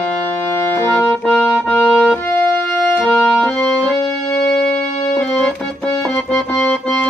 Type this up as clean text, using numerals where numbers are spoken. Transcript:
(no speech)